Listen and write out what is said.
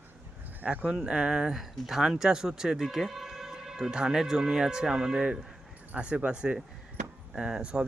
এখন ধান চাষ হচ্ছে এদিকে, তো ধানের জমি আছে আমাদের আশেপাশে সব।